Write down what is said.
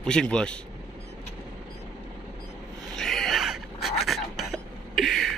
Pusing, Bos.